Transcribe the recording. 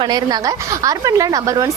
பண்ணியிருந்தாங்க. அர்பன்ல நம்பர் 1.